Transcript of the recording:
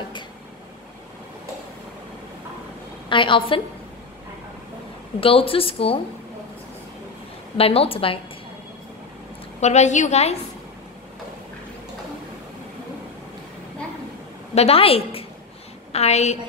I often go to school by motorbike. What about you guys? By bike. I